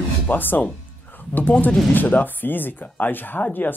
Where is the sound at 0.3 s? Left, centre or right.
Left.